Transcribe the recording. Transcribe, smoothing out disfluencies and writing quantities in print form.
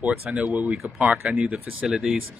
I know where we could park. I knew the facilities.